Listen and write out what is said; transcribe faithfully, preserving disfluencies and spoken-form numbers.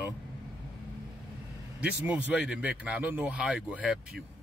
These moves where you dey make now, I don't know how it go help you.